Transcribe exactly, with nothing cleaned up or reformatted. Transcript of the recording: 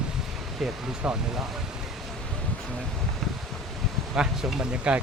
เขตรีสอร์ทนี่ละ นะ มาชมบรรยากาศ.